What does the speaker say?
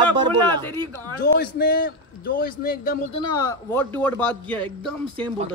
बोला तेरी जो इसने एकदम बोलते ना word to word बात किया, एकदम सेम बोलता।